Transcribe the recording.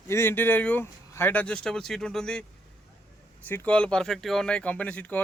ఇది interior view. Height adjustable seat ఉంటుంది. Seat కవర్లు పర్ఫెక్ట్గా ఉన్నాయి. Company seat cover.